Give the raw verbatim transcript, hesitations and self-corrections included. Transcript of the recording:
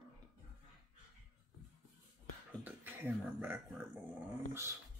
Put the camera back where it belongs.